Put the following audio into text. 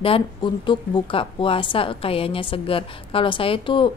Dan untuk buka puasa kayaknya segar. Kalau saya tuh